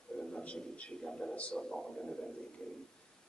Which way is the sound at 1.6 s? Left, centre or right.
Centre.